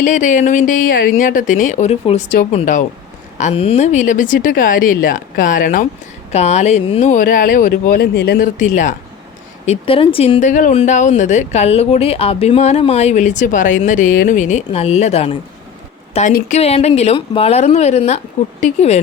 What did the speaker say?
രേണുവിന്റെ ഈ അഴിഞ്ഞാട്ടത്തിന് ഒരു full stop ഉണ്ടാവും. അന്ന് വിലപിച്ചിട്ട് കാര്യമില്ല. കാരണം കാലം എന്നും ഒരാളെ ഒരുപോലെ നിലനിർത്തില്ല. ഇത്തരം ചിന്തകൾ ഉണ്ടാവുന്നത് കള്ളുകുടി അഭിമാനമായി വിളിച്ചു പറയുന്ന രേണുവിന് നല്ലതാണ്. തനിക്ക് വേണ്ടെങ്കിലും വളർന്നു വരുന്ന കുട്ടിക്ക് വേണ്ട.